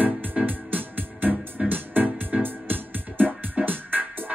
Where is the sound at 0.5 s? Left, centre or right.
Right.